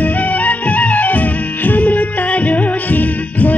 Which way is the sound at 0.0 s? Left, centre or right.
Left.